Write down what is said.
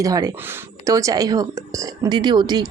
ধরে। তো যাই হোক, দিদি অতিরিক্ত।